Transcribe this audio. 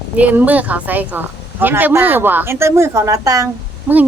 ยื่นมือเข้าใส่ก็เห็นแต่มือบ่ เห็นแต่มือเข้าหน้าต่าง มือ